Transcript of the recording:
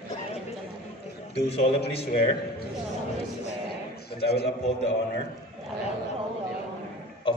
Do solemnly swear that I will uphold the honor of